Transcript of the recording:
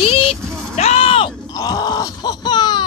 No! Oh!